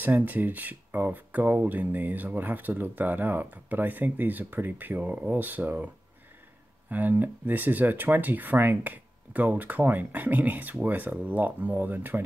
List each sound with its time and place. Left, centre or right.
0.0 s speech: right
6.9 s speech: right